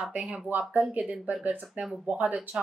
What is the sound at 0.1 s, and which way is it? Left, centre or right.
A woman's voice, right.